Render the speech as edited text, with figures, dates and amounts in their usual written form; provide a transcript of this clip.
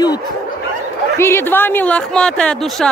Перед вами лохматая душа.